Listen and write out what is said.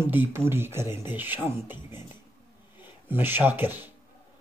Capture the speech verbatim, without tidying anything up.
दी पूरी करेंदे शाम थी वेंदी। मैं शाकिर।